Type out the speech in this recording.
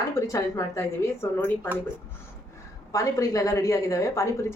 Panipuri challenge ಮಾಡ್ತಾ ಇದ್ದೀವಿ. So ನೋಡಿ, ಪಾನಿಪುರಿಗಳೆಲ್ಲ ರೆಡಿ ಆಗಿದ್ದಾವೆ. ಪಾನಿಪುರಿ.